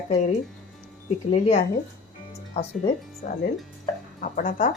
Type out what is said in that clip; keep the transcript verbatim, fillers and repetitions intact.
कैरी पिकलेली आहे, असू दे, चालेल. आपण आता.